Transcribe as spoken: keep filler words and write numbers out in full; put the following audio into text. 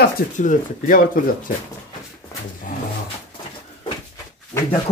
আসছে, চলে যাচ্ছে, ফিরে আবার চলে যাচ্ছে। ওই দেখো।